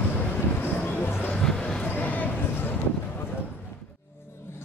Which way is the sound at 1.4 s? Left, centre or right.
Centre.